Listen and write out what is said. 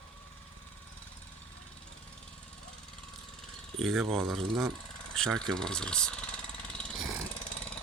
İğde bağlarından Şarköy manzarası.